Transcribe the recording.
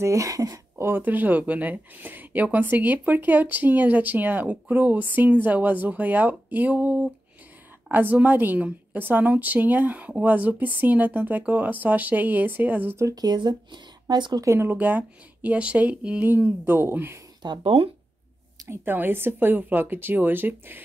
Outro jogo, né? Eu consegui porque eu já tinha o cru, o cinza, o azul royal e o azul marinho. Eu só não tinha o azul piscina, tanto é que eu só achei esse azul turquesa, mas coloquei no lugar e achei lindo, tá bom? Então, esse foi o vlog de hoje.